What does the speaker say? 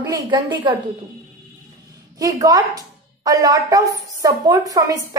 અગલી, ગંદી કરતું હતું. He got a lot of support from his